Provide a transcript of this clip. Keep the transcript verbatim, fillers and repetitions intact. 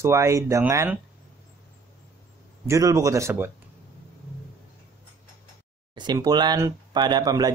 Sesuai dengan judul buku tersebut. Kesimpulan pada pembelajaran.